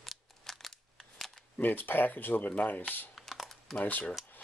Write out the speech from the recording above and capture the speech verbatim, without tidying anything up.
I mean, it's packaged a little bit nice, nicer.